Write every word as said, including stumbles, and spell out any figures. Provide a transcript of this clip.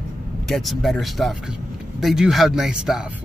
Get some better stuff, because they do have nice stuff.